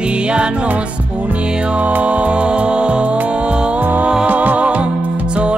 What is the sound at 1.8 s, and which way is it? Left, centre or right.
Music, right.